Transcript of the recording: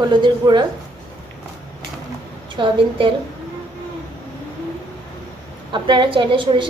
হলুদের গুঁড়া, সয়াবিন তেল। আপনারা চাইলে সরিষা।